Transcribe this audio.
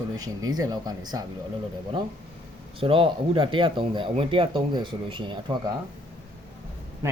ဆိုလို့ရှိရင်40လောက်ကနေစပြီးတော့အလုပ်လုပ်တယ်ပေါ့နော်ဆိုတော့အခုဒါ130အဝင်130ဆိုလို့ရှိရင်အထွက်က